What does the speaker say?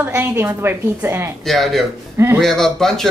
Anything with the word pizza in it. Yeah, I do. We have a bunch of